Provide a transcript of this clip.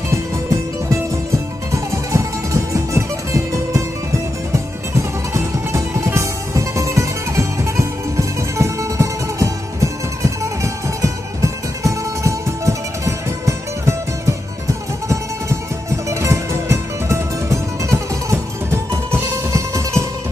(no speech)